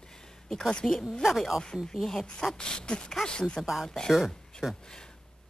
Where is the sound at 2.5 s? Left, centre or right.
Left.